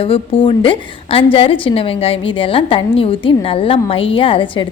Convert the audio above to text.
பூண்டு, 5-6 சின்ன வெங்காயம், இதெல்லாம் தண்ணி ஊற்றி நல்லா மையாக அரைச்சி.